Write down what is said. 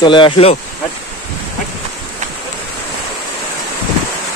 চলে আসলো।